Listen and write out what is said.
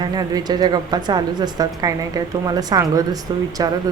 आणि अद्वैतच्या गप्पा चालूच असतात, काय नाही काय तो मला सांगत असतो, विचारत.